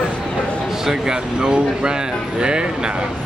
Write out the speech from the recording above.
Shit got no brands, yeah? Nah.